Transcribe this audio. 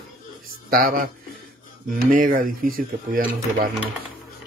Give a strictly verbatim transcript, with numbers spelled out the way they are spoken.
Estaba mega difícil que pudiéramos llevarnos.